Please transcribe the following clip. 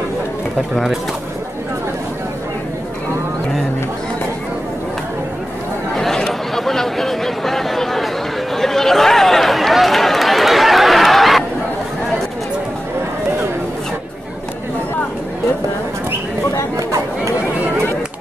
Aspetta.